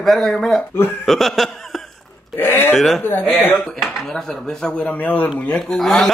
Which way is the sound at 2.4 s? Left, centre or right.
Left.